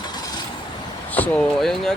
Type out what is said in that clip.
So, ayun nga.